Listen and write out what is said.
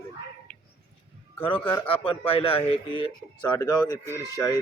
खरोखर आपण पाहिलं आहे की चाटगाव येथील शाळेत.